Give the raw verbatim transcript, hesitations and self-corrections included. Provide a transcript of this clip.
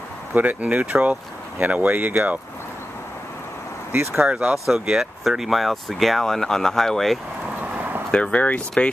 Put it in neutral, and away you go. These cars also get thirty miles a gallon on the highway. They're very spacious.